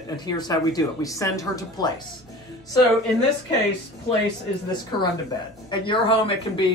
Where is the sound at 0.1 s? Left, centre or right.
Centre.